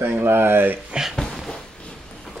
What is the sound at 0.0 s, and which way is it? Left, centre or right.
Speech, right.